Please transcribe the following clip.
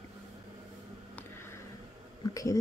Okay,